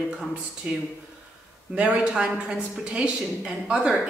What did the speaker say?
It comes to maritime transportation and other